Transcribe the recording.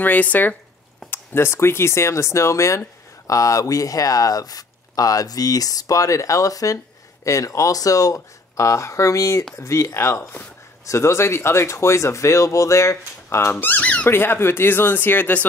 Racer, the Squeaky Sam the Snowman. We have the Spotted Elephant, and also Hermey the Elf. So those are the other toys available there. Pretty happy with these ones here. This